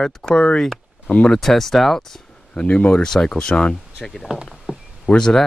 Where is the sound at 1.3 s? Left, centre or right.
Centre.